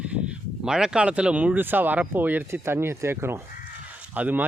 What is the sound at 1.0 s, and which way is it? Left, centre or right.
Speech, right.